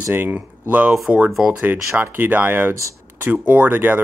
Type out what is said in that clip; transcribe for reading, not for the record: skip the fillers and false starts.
Using low forward voltage Schottky diodes to OR together.